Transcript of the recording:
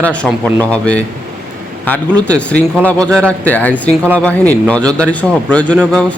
সম্পন্ন হবে। হাটগুলোতে শৃঙ্খলা বজায় রাখতে আইন শৃঙ্খলা বাহিনীর নজরদারি সহ প্রয়োজনীয় ব্যবস্থা।